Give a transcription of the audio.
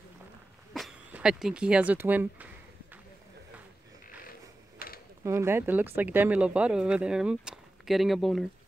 I think he has a twin. Oh, that looks like Demi Lovato over there getting a boner.